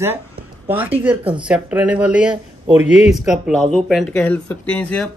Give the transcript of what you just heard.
है, party wear concept रहने वाले हैं। और ये इसका प्लाजो पैंट कह सकते हैं इसे आप।